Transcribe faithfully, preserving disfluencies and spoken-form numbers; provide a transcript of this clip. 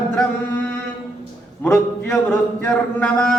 భద్రం మృత్యు మృత్యుర్నమ.